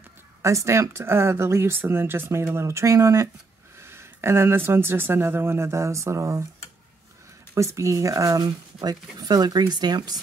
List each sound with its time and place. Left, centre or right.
0.4 s speech: right
7.5 s speech: right